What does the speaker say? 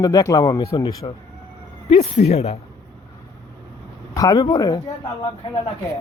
দেখলাম আমি চণ্ডীশ্বর পিসি এটা ফাইভে পরে।